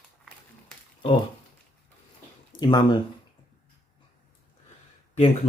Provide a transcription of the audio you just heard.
O, i mamy piękną.